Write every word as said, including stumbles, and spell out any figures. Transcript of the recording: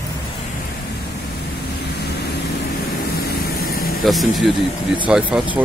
Das sind hier die Polizeifahrzeuge.